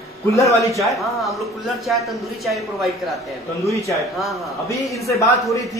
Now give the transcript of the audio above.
कुल्हड़ वाली चाय? हाँ, हम लोग कुल्हड़ चाय, तंदूरी चाय प्रोवाइड कराते हैं। तंदूरी चाय। हाँ। अभी इनसे बात हो रही थी।